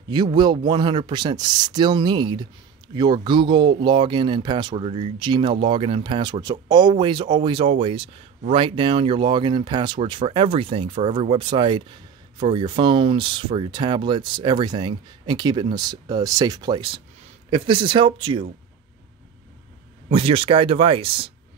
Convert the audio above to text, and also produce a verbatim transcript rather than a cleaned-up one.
You will one hundred percent still need your Google login and password or your Gmail login and password. So always, always, always write down your login and passwords for everything, for every website, for your phones, for your tablets, everything, and keep it in a, a safe place. If this has helped you with your Sky device,